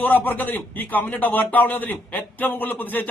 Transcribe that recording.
റാപ്പർക്കെതിരെയും ഈ കമ്പനിയുടെ വേട്ടാവളിനെതിരെയും ഏറ്റവും കൂടുതൽ പ്രതിഷേധിച്ച.